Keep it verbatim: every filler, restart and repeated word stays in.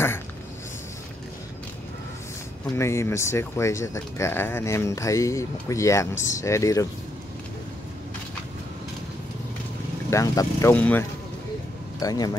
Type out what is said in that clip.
Hôm nay mình sẽ quay cho tất cả anh em thấy một cái dàn xe đi rừng đang tập trung ở nhà máy.